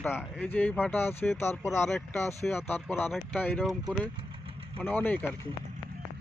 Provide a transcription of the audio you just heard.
এই যে এই ভাটা আছে, তারপর আরেকটা আছে, আর তারপর আরেকটা, এরকম করে মানে অনেক আর কি।